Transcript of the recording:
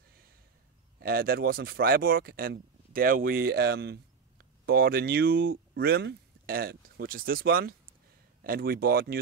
That was in Freiburg, and there we bought a new rim, which is this one, and we bought new